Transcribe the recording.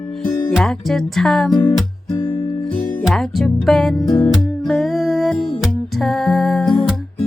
อยากจะทำ อยากจะเป็นเหมือนอย่างเธอ